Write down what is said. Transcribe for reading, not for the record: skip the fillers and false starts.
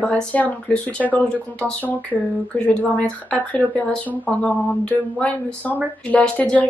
Brassière, donc le soutien-gorge de contention que je vais devoir mettre après l'opération pendant 2 mois il me semble. Je l'ai acheté